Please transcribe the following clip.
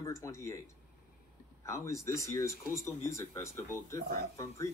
Number 28. How is this year's Coastal Music Festival different from previous?